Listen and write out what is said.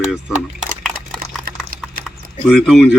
చేస్తాను. మరి ఇంతకుముందు.